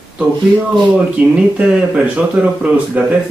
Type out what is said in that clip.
Το οποίο κινείται περισσότερο προς την κατεύθυνση.